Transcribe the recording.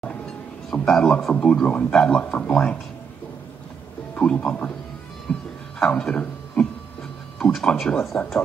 So bad luck for Boudreaux and bad luck for Blank. Poodle pumper. Hound hitter. Pooch puncher. Well, let's not talk.